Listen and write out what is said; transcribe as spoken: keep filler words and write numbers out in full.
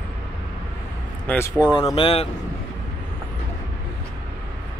Nice four runner mat.